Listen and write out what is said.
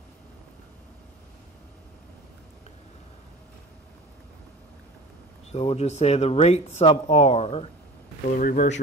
So we'll just say the rate sub R, so the reverse